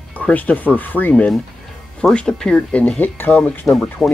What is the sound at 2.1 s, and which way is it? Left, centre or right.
Speech, left.